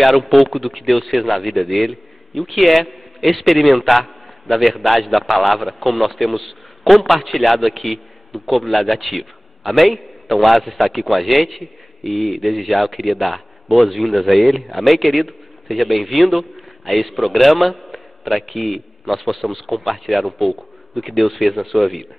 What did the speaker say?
Um pouco do que Deus fez na vida dele e o que é experimentar da verdade da palavra, como nós temos compartilhado aqui no Comunidade Ativa. Amém? Então o Asa está aqui com a gente e desde já eu queria dar boas-vindas a ele. Amém, querido? Seja bem-vindo a esse programa para que nós possamos compartilhar um pouco do que Deus fez na sua vida.